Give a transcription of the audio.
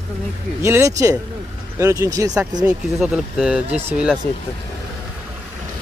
Yili nechi? 13-yil 8200 ga sotilibdi. Jesse Lacetti.